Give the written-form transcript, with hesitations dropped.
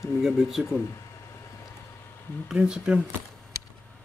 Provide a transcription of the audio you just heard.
Мегабит в секунду. В принципе,